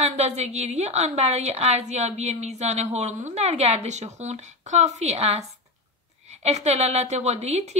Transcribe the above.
اندازه‌گیری آن برای ارزیابی میزان هورمون در گردش خون کافی است. اختلالات غده.